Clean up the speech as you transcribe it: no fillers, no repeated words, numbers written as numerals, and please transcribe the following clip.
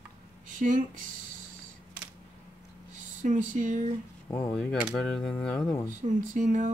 Shinx. Simisear. Whoa, you got better than the other one. Cinccino.